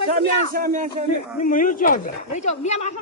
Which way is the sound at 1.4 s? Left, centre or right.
Left.